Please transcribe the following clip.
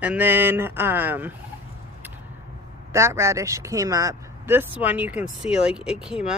And then that radish came up. This one you can see, like, it came up.